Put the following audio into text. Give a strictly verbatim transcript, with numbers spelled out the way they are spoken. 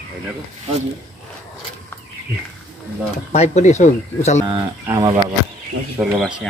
होइन र? हजुर। ल। पाइप पनि यसो उचाल। आमा बाबा स्वर्गवासी।